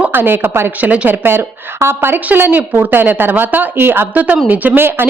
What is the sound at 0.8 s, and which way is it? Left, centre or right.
Speech, right.